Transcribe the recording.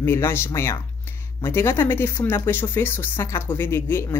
Melanj mwen an. Mwen te gentan mete fou m nan prechofe sou 180 degre. Mwen.